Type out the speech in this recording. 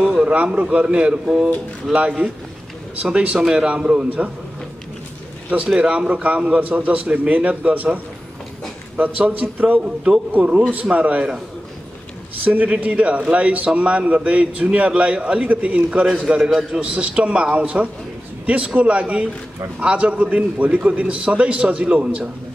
राम्रो गर्नेहरूको लागि सधैँ समय राम्रो हुन्छ। जसले राम्रो काम गर्छ, जसले मेहनत गर्छ र चलचित्र उद्योगको रुल्समा रहेर सेनियरिटीहरूलाई सम्मान गर्दै जुनियरलाई अलिकति इन्करेज गरेर जो सिस्टममा आउँछ, त्यसको लागि आजको दिन भोलिको दिन सधैँ सजिलो हुन्छ।